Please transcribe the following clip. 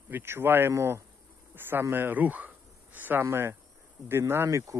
Відчуваємо саме рух, саме динаміку.